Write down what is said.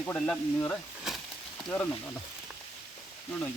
കൂടെ എല്ലാം നീറ് കയറുന്നുണ്ട് കേട്ടോ. ഇങ്ങോട്ട് നോക്കി.